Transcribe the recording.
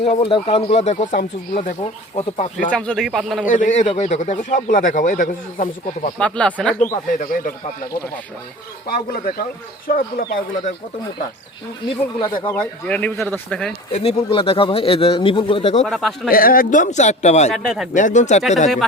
সবল দেখো, কানগুলা দেখো, চামচুসগুলা দেখো কত পাতলা। চামচা দেখি পাতলা না মোটা? এই দেখো, এই দেখো, দেখো সবগুলা দেখাবো। এই দেখো চামচু কত পাতলা, পাতলা আছে না? একদম পাতলা। এই দেখো, এই দেখো পাতলা, কত পাতলা। পাগুলা দেখাও, সবগুলা পাগুলা দেখো কত মোটা। নিপুলগুলা দেখাও ভাই। এটা নিপুল দর্শক দেখায়। এই নিপুলগুলা দেখাও ভাই, এই যে নিপুলগুলা দেখো। কটা, পাঁচটা নাকি? একদম চারটা ভাই। চারটাই থাকবে। একদম চারটা চারটা থেকে। থাকবে।